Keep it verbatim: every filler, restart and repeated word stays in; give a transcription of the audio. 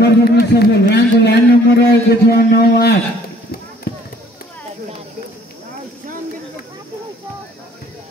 सफल। राङको line number रहेको छ नौ आठ।